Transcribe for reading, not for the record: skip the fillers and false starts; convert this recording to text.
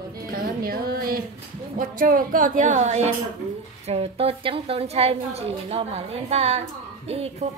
Nhớ 我做个条em rồi tôi chẳng tôn trai mình chỉ lo mà lên ba y khúc.